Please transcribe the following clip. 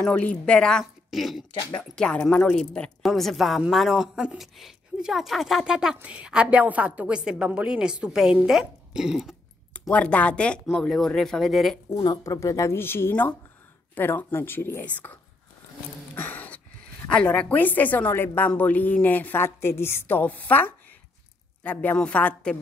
Mano libera, cioè, chiara, mano libera, come si fa? Mano. Abbiamo fatto queste bamboline stupende. Guardate, mo ve le vorrei far vedere uno proprio da vicino, però non ci riesco. Allora, queste sono le bamboline fatte di stoffa, le abbiamo fatte.